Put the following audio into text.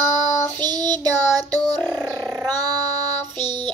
Khafidatur.